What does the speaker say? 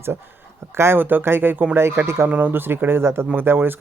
काय होतं, काही काही कोंबड्या एका ठिकाणाहून दुसरीकडे जातात, मग त्यावेळेस.